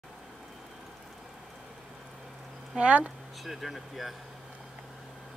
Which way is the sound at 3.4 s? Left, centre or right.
Centre.